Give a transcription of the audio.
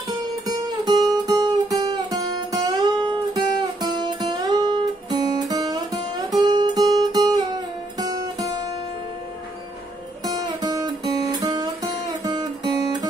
(no speech)